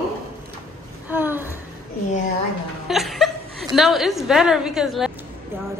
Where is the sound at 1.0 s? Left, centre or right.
Centre.